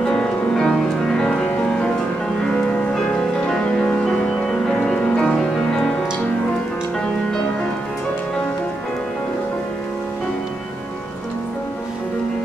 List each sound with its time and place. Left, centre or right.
0.0 s music: centre
2.9 s music: centre